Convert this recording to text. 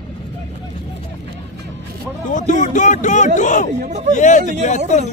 2 2 2 2 2.